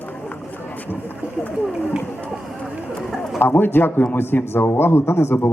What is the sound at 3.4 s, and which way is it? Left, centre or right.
A man's voice, left.